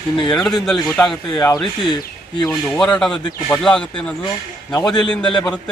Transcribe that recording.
ಇನ್ನು 2 ದಿನದಲ್ಲಿ ಗೊತ್ತಾಗುತ್ತೆ ಯಾವ ರೀತಿ ಈ ಒಂದು ಹೋರಾಟದ ದಿಕ್ಕು ಬದಲಾಗುತ್ತೆ ಅನ್ನೋದು ನವದೆಹಲಿಯಿಂದಲೇ ಬರುತ್ತೆ.